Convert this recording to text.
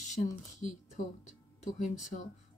He thought to himself.